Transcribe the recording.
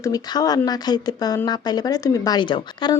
তুমি খাও, আর না খাইতে না পাইলে পারে তুমি বাড়ি যাও। কারণ।